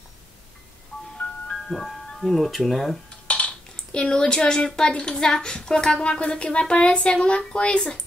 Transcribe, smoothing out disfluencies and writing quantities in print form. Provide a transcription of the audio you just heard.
Bom, inútil, né? Inútil, a gente pode precisar colocar alguma coisa que vai parecer alguma coisa.